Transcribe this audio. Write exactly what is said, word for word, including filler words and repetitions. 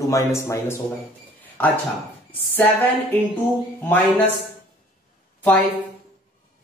Minus minus होगा। अच्छा, seven into minus five.